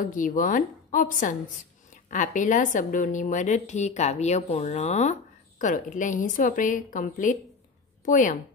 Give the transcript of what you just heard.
Given options. આપેલા શબ્દોની મદદથી કાવ્ય પૂર્ણ કરો. એટલે અહીં શું આપણે કમ્પ્લીટ પોયમ.